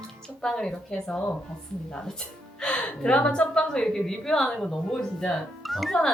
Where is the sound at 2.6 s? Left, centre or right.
Centre.